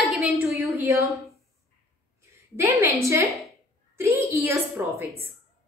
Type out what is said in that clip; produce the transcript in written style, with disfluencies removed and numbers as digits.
Given to you here. They mentioned 3 years profits.